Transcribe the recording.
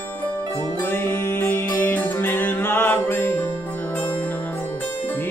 The waves may not rain, no, no.